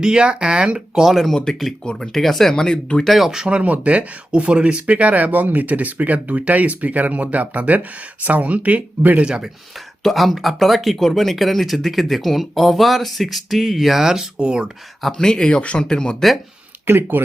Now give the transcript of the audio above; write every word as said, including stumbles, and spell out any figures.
Media and কলের মধ্যে click করবেন, ঠিক আছে? মানে দুইটাই অপশনের মধ্যে, উপরের স্পিকার এবং নিচের স্পিকার, দুইটাই স্পিকারের মধ্যে আপনাদের সাউন্ডটি বেড়ে যাবে। তো আপনারা কি করবেন, এখানে নিচের দিকে দেখুন, over sixty years old, আপনি এই অপশনটির মধ্যে ক্লিক করে।